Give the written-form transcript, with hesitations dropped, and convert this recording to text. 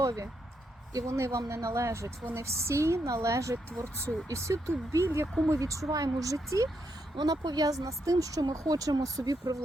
І вони вам не належать, вони всі належать Творцю. І всю ту біль, яку ми відчуваємо в житті, вона пов'язана з тим, що ми хочемо собі привласнити.